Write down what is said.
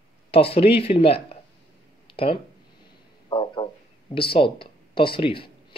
تصريف الماء، تمام؟ تمام. بالصاد، تصريف.